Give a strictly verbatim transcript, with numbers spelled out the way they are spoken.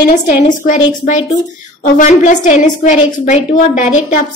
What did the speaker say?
Minus tan square x by two और one plus tan square x by two और direct आप।